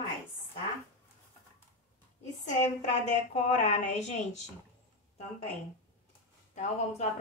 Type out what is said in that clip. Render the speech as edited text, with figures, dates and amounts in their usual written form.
Mais, tá? E serve pra decorar, né, gente? Também. Então, vamos lá.